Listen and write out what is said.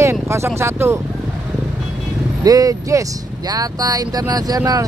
01 di JIS Jata Internasional.